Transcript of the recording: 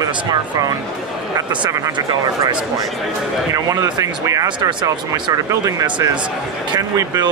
With a smartphone at the $700 price point. You know, one of the things we asked ourselves when we started building this is, can we build